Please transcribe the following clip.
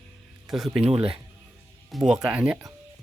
ก็คือไปนู่นเลย บวกกับอันเนี้ย